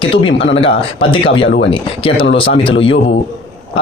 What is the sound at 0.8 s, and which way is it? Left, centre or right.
Speech, left.